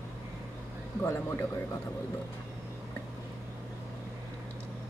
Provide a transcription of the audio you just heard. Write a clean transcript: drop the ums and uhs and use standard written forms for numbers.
গলা মোটা করে কথা বলবো।